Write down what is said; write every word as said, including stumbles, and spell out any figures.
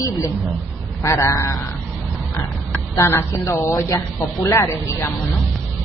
Para, están haciendo ollas populares, digamos, ¿no?